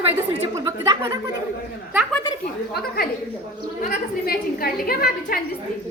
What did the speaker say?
बाई, दुसरी चप्पल बघते. दाखवा, दाखवा तिकडे. दाखवा तर की. बघा खाली, बघा कसली मॅचिंग काढली. घ्या भाभी, छान दिसते.